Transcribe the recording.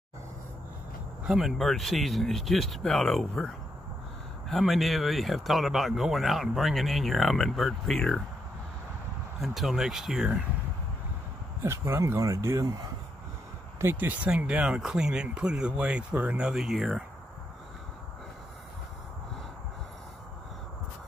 Hummingbird season is just about over. How many of you have thought about going out and bringing in your hummingbird feeder until next year? That's what I'm going to do. Take this thing down and clean it and put it away for another year.